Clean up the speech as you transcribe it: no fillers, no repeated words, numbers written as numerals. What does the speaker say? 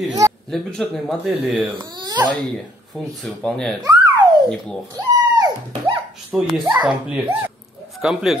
Для бюджетной модели свои функции выполняет неплохо. Что есть в комплекте? В комплекте.